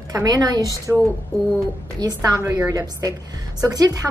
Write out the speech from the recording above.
كمان يشتروا ويستعملوا your lipstick. So كتير.